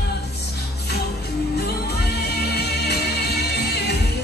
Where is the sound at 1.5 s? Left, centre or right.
Left.